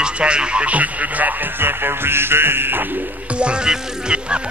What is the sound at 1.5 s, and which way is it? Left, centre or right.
Music, right.